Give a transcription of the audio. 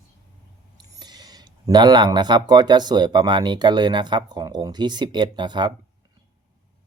ด้านหลังนะครับก็จะสวยประมาณนี้กันเลยนะครับขององค์ที่ 11 นะครับ